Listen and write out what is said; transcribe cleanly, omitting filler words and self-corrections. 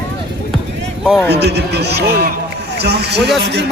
ও। সোজাসুজি।